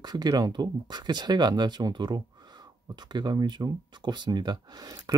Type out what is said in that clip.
크기랑도 크게 차이가 안 날 정도로 두께감이 좀 두껍습니다.